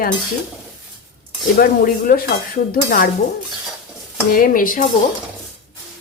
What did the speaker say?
আনছি। এবার মুড়িগুলো সব শুদ্ধ নাড়বো, নেড়ে মেশাবো।